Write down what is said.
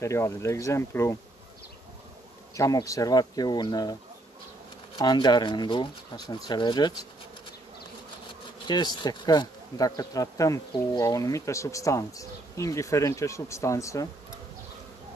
Perioade. De exemplu, ce am observat eu în an de-a rândul, ca să înțelegeți, este că dacă tratăm cu o anumită substanță, indiferent ce substanță,